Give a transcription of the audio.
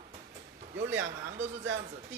有两行都是这样子。